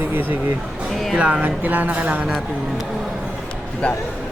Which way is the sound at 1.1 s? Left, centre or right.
Centre.